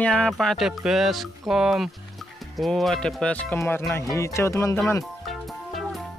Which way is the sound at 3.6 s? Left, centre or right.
Left.